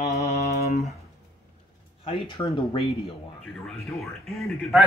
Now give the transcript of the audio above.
How do you turn the radio on? Your garage door and a good. All right,